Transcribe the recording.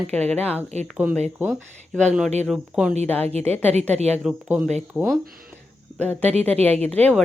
ಕೆಳಗಡೆ ಇಟ್ಕೊಬೇಕು. ಇವಾಗ ನೋಡಿ, ರುಬ್ಕೊಂಡಿದ್ದಾಗಿದೆ. ತರಿ ತರಿಯಾಗಿ ರುಬ್ಕೊಬೇಕು. ತರಿ ತರಿಯಾಗಿದ್ದರೆ.